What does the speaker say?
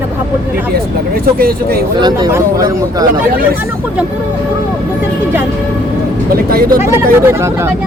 Naghabol nyo na ako. DDS vlogger. It's okay, it's okay. Wala Adelante, huwag po kayong magkaano. Pero yung ano ko dyan, puro Duterte dyan. Balik tayo doon, balik tayo doon. Tara, tara.